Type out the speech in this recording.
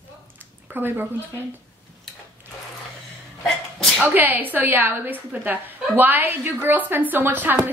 Probably Brooklyn's friends. Okay, so yeah, we basically put that. Why do girls spend so much time in the